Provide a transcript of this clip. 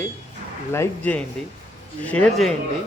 Like చేయండి, share చేయండి.